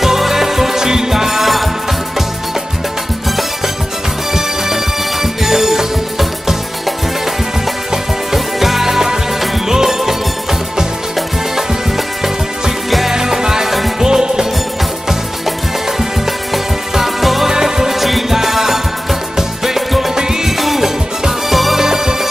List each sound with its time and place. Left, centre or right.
0.0 s music: centre
4.3 s music: centre
7.9 s music: centre
13.1 s music: centre
16.9 s music: centre
17.5 s music: centre
20.5 s music: centre
21.7 s music: centre